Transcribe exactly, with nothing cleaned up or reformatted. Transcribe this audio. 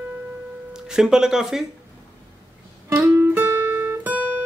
Simple है काफ़ी।